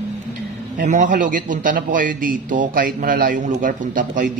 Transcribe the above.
Ay mga kalugit, punta na po kayo dito. Kahit malalayong lugar, punta po kayo.